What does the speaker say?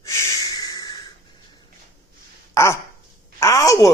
Hours.